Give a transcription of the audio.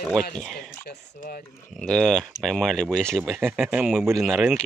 Вот. Сейчас сварим. Да, поймали бы, если бы мы были на рынке.